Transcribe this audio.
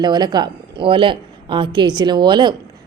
ഓല ആക്കി വെച്ചില്ല ഓല.